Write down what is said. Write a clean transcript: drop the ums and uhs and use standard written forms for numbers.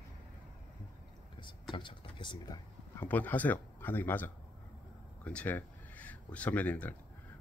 그래서 장착 딱 했습니다. 한번 하세요. 하는 게 맞아. 근처에 우리 선배님들.